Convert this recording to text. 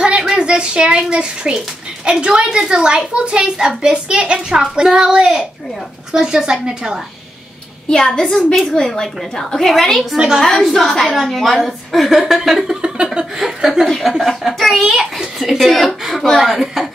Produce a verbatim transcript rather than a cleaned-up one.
Couldn't resist sharing this treat. Enjoy the delightful taste of biscuit and chocolate. Smell it. Hurry up. Smells just like Nutella. Yeah, this is basically like Nutella. Okay, ready? Oh my gosh, I'm so excited. On your One. nose. Three, two, one.